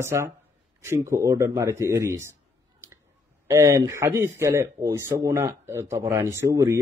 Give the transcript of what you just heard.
Jinka oo dhan maaragtay ereyeysa. Xadiid kale oo isaguna Dabaraani soo wariyey.